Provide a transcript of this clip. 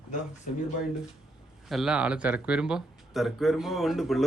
ഇതാ സമീർ ഭായി ഉണ്ട്. അല്ല, ആള് തിരക്ക് വരുമ്പോ. തിരക്ക് വരുമ്പോ ഉണ്ട്. പിള്ളേർ.